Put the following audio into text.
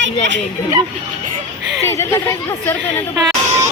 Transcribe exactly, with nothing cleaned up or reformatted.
सेजलचा dress घसरतोय ना तो.